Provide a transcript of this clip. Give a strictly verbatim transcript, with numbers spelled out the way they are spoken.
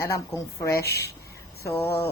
Alam kung fresh. So,